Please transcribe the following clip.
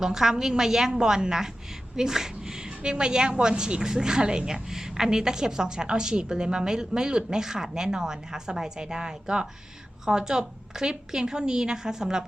ตรงข้ามวิ่งมาแย่งบอลนะ วิ่ง วิ่งมาแย่งบอลฉีกเสื้ออะไรอย่างเงี้ย อันนี้ตะเข็บสองชั้นเอาฉีกไปเลยมาไม่หลุดไม่ขาดแน่นอนนะคะ สบายใจได้ก็ ขอจบคลิปเพียงเท่านี้นะคะสำหรับ